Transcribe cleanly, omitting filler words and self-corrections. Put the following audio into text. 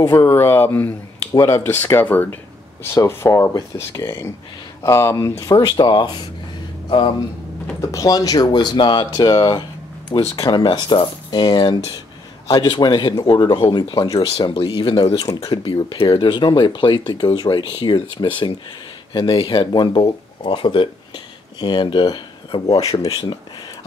Over what I've discovered so far with this game. First off, the plunger was not was kind of messed up, and I just went ahead and ordered a whole new plunger assembly, even though this one could be repaired. There's normally a plate that goes right here that's missing, and they had one bolt off of it and a washer missing.